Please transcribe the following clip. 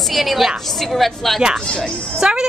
See any like super red flags, which is good. So everything.